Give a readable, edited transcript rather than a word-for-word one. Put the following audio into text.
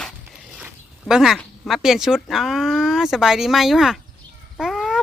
เบิ่งค่ะ มาเปลี่ยนชุด อ๋อ สบายดีไหมอยู่ค่ะ ป้า